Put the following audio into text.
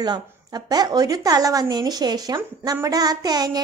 അപ്പം ഒരു തള വന്നതിന് ശേഷം നമ്മുടെ ആ തേങ്ങ.